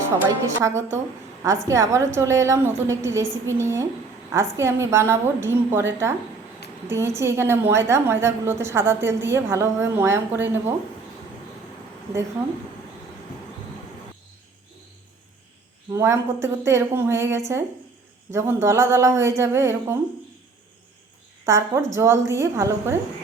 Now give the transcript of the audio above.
সবাইকে স্বাগত। আজকে আবারও চলে এলাম নতুন একটি রেসিপি নিয়ে। আজকে আমি বানাবো ডিম পরোটা। দিয়েছি এখানে ময়দা, ময়দাগুলোতে সাদা তেল দিয়ে ভালোভাবে ময়াম করে নেব। দেখুন, ময়াম করতে করতে এরকম হয়ে গেছে। যখন দলা দলা হয়ে যাবে এরকম, তারপর জল দিয়ে ভালো করে।